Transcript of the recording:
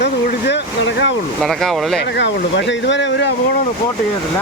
സൂക്ഷിച്ച് നടക്കാവുള്ളൂ. നടക്കാവുള്ളൂ അല്ലേ? നടക്കാവുള്ളൂ. പക്ഷേ ഇതുവരെ ഒരു അപകടവും റിപ്പോർട്ട് ചെയ്തിട്ടില്ല.